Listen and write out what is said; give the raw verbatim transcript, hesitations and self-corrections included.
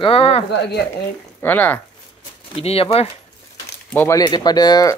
Oh. Lagi eh. Mana? Ini apa? Bawa balik daripada.